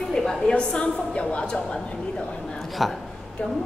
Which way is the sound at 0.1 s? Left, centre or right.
Centre.